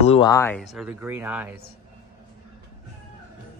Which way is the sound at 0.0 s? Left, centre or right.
Left.